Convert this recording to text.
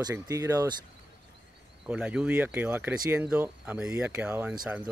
Centígrados, con la lluvia que va creciendo a medida que va avanzando.